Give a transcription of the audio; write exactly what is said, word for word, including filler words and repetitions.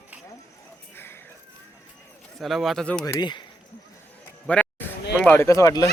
चला बुवा, आता जाऊ घरी. बरं मग बावडे, कसं वाटलं?